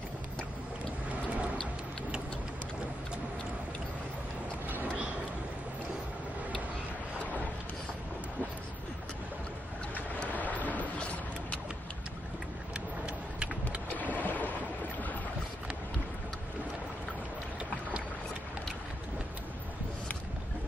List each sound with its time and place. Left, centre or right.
10.3 s boat: left
12.7 s vehicle: right
13.8 s boat: left